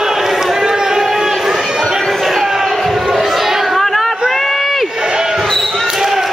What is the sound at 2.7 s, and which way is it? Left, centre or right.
Basketball bounce, centre.